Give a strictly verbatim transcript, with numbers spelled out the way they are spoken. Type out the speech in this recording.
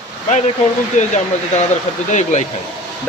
বাইরের খাবার বলতে যে আমরা যে দানাদার খাদ্য দেয় এগুলাই খাই।